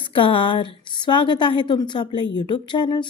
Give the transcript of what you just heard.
नमस्कार, स्वागत आहे तुमचं आपल्या यूट्यूब चॅनल.